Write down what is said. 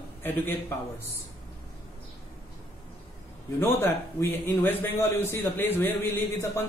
Adequate powers. You know that we in West Bengal, you see the place where we live, it's a